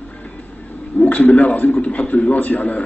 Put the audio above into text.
وأقسم بالله العظيم كنت بحط راسي على.